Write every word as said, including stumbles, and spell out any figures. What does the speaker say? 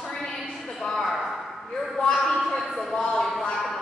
Turn into the bar. You're walking towards the wall, you're blocking the